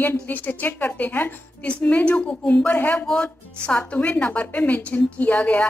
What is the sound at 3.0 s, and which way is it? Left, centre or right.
A woman's voice, centre.